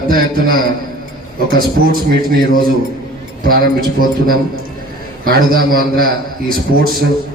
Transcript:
పెద్ద ఎత్తున ఒక స్పోర్ట్స్ మీట్ని ఈరోజు ప్రారంభించబోతున్నాం. ఆడుదాం ఆంధ్ర ఈ స్పోర్ట్స్.